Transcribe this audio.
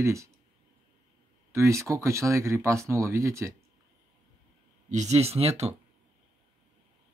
То есть сколько человек репостнуло, видите? И здесь нету.